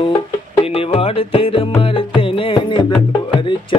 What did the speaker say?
దీన్ని వాడు తీరు మారితేనే నీ బ్రతుకు. అరే.